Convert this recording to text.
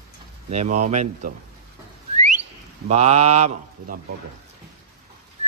De momento. Vamos, tú tampoco.